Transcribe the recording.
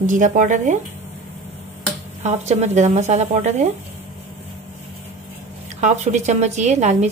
जीरा पाउडर है, हाफ चम्मच गरम मसाला पाउडर है, हाफ छोटी चम्मच ये लाल मिर्च।